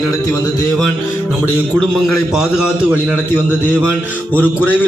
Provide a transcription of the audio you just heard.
நடத்தி வந்த தேவன், நம்முடைய குடும்பங்களை பாதுகாத்து வழி நடத்தி வந்த தேவன், ஒரு குறைவில்.